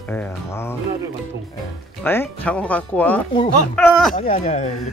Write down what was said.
예, 아. 문화를 관통. 에? 장어 갖고 와. 아니.